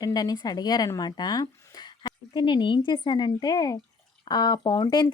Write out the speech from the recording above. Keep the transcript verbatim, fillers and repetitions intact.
అనేసి అడిగారనమాట. అయితే నేను ఏం చేశానంటే ఆ ఫౌంటైన్.